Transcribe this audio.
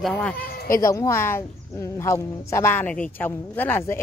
Ra hoa. Cái giống hoa hồng Sapa này thì trồng rất là dễ.